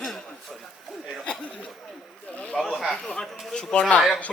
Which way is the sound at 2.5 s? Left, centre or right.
Centre.